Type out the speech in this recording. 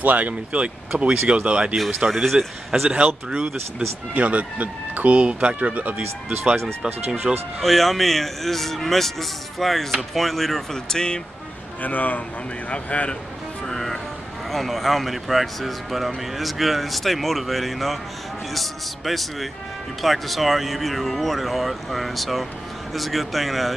Flag. I mean, I feel like a couple weeks ago the idea was started. Has it held through this you know, the cool factor of these flags and the special teams drills? Oh yeah, I mean, this flag is the point leader for the team, and I mean, I've had it for I don't know how many practices, but I mean, it's good and stay motivated. You know, it's basically you practice hard, you be rewarded hard, and so it's a good thing that.